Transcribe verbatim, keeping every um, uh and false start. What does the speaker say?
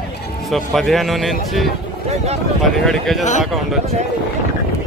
So పదిహేను నుంచి పదిహేడు కేజీల దాకా ఉండొచ్చు.